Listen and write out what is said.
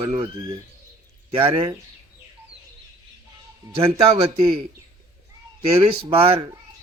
બનવો જોઈએ. ત્યારે જનતા વતી 23/12.